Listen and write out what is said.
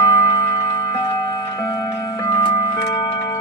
(no speech)